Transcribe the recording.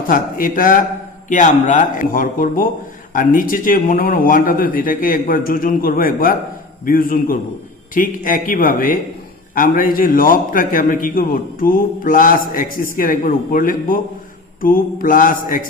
অর্থাৎ এটাকে আমরা হর করব, আর নিচে যে মনে মনে ওয়ানটা ধরে এটাকে একবার যোজন করব, একবার বিয়োজন করব। ঠিক একইভাবে আমরা এই যে লবটাকে আমরা কি করব, 2 plus x square একবার উপরে লিখবো, 2 প্লাস এক্স।